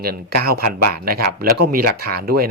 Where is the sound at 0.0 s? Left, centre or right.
Right.